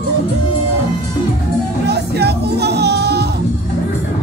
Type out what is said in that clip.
러시아 고마워.